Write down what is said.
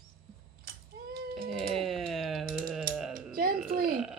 Gently.